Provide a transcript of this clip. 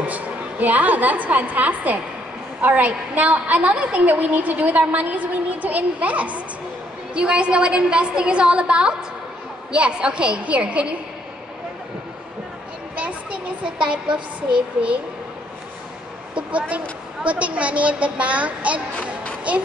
Yeah, that's fantastic. All right. Now, another thing that we need to do with our money is we need to invest. Do you guys know what investing is all about? Yes. Okay, here. Can you? Investing is a type of saving, to putting money in the bank, and if